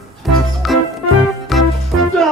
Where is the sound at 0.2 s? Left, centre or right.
Centre.